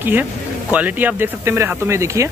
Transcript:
की है। क्वालिटी आप देख सकते हैं मेरे हाथों में, देखिए।